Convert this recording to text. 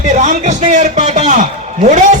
రామకృష్ణ గారి పాట మూడో.